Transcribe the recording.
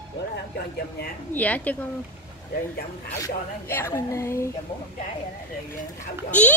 Bữa đó không cho chùm nha. Dạ cho con. Rồi chồng Thảo cho nó bên đây. Chùm bốn năm trái vậy đó, rồi Thảo cho.